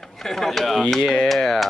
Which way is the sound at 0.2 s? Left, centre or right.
Centre.